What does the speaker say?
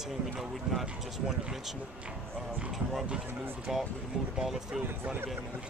Team, you know, we're not just one-dimensional. We can run, we can move the ball, we can move the ball upfield, we can run a game, and we can